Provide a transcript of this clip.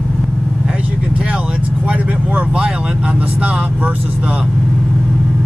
As you can tell, it's quite a bit more violent on the stomp versus the